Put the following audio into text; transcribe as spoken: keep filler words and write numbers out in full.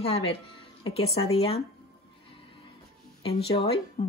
Have it, a quesadilla. Enjoy.